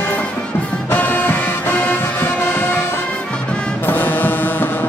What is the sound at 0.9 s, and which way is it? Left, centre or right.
Music, left.